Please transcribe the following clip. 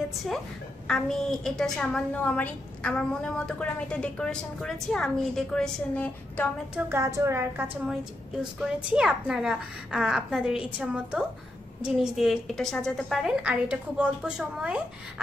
আমি এটা সামান্য আমার মনের মতো করে আমি এটা ডেকোরেশন করেছি। আমি ডেকোরেশনে টমেটো, গাজর আর কাঁচামরিচ ইউজ করেছি। আপনারা আপনাদের ইচ্ছা মতো জিনিস দিয়ে এটা সাজাতে পারেন। আর এটা খুব অল্প সময়ে।